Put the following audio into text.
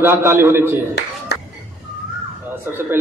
जोरदार ताली होनी चाहिए। सबसे पहले।